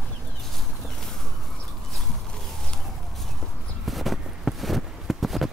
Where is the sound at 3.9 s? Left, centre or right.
Centre.